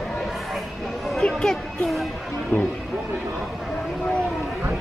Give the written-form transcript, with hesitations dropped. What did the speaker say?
티켓팅. 응.